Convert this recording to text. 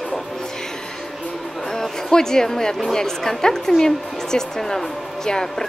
В ходе мы обменялись контактами. Естественно, я